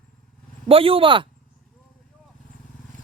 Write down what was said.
บ่อยู่บ่